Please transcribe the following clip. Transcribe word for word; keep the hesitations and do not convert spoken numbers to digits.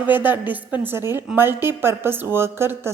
Ayurveda ഡിസ്പെൻസറിയിൽ multi purpose worker.